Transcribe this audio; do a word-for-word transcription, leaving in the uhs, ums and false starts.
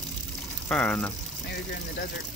Fair enough. Maybe if you're in the desert.